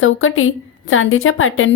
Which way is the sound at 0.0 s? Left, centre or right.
Left.